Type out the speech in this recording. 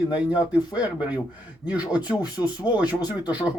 Найняти фермерів, ніж оцю всю сволоч. Ви розумієте, що